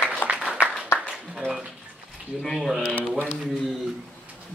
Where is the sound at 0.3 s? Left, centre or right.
Right.